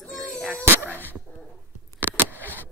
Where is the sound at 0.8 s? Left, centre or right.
Left.